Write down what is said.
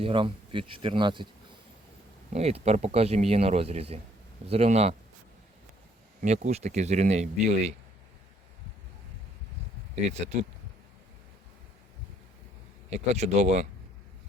Грам під 14. Ну і тепер покажемо її на розрізі. Взривна м'якуш такий взривний, білий. Дивіться, тут яка чудова.